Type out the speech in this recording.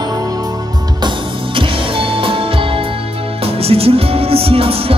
Is it you lady see I'm